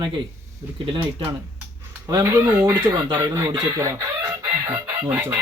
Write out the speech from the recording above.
ഒരു കിടിലൻ ഐറ്റാണ്. അപ്പോൾ നമുക്കൊന്ന് ഓടിച്ചു പോകാം, തറയിലൊന്ന് ഓടിച്ചു നോക്കിയാലോ? ഒന്ന് ഓടിച്ചു നോക്കാം.